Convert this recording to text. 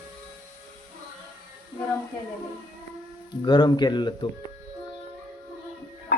गरम केलेले. गरम केलेलं तूप.